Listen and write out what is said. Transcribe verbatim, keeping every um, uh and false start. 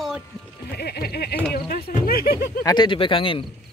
Eh, eh, eh, eh, ya udah sana. Adik dipegangin.